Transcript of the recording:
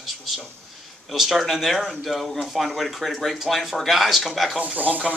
So it'll start in there, and we're going to find a way to create a great plan for our guys, come back home for homecoming.